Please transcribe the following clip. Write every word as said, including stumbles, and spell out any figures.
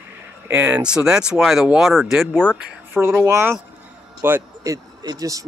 And so that's why the water did work for a little while, but it, it just